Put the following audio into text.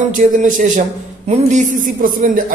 ചെയ്തതിനു ശേഷം മുൻ DCC president.